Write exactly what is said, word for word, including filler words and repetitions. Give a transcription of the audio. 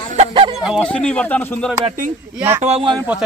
ଆଉ ଅଶ୍ୱିନୀ ବର୍ତ୍ତମାନ ସୁନ୍ଦର ବ୍ୟାଟିଂ। ନଟବାବୁ ଆମେ ପଚାରି।